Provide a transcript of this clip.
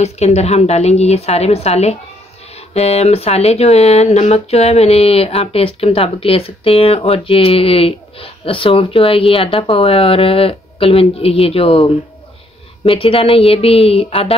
इसके अंदर हम डालेंगे ये सारे मसाले। मसाले जो हैं, नमक जो है मैंने आप टेस्ट के मुताबिक ले सकते हैं, और ये सौंफ जो है ये आधा पाव है, और कलौंजी ये जो मेथी दाना ये भी आधा।